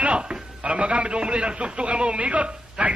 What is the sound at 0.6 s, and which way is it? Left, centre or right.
A man's voice, right.